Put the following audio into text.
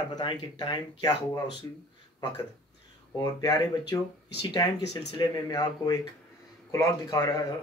बताएं कि टाइम क्या हुआ उस वक्त। और प्यारे बच्चों, इसी टाइम के सिलसिले में मैं आपको एक क्लॉक दिखा रहा।